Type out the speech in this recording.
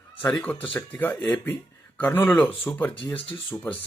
సరికొత్త శక్తిగా ఏపీ, కర్నూలులో super GST super.